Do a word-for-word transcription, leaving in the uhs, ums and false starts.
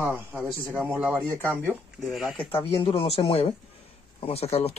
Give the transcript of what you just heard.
A ver si sacamos la varilla de cambio. De verdad que está bien duro, no se mueve. Vamos a sacar los